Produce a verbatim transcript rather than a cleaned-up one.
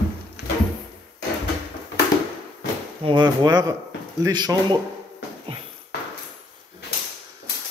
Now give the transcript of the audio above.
On va voir les chambres.